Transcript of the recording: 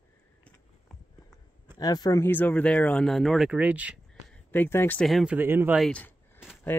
Ephraim, he's over there on Nordic Ridge. Big thanks to him for the invite. I